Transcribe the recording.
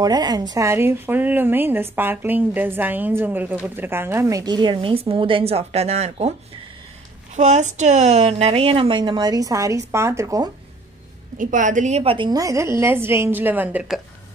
Border and saree ஃபுல்லுமே இந்த sparkling designs உங்களுக்கு கொடுத்துருக்காங்க. மெட்டீரியலுமே ஸ்மூத் அண்ட் சாஃப்டாக தான் இருக்கும். ஃபர்ஸ்ட்டு நிறைய நம்ம இந்த மாதிரி சாரீஸ் பார்த்துருக்கோம். இப்போ அதுலேயே பார்த்தீங்கன்னா இது லெஸ் ரேஞ்சில் வந்திருக்கு.